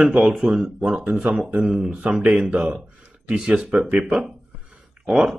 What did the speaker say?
Also in some day in the TCS paper, or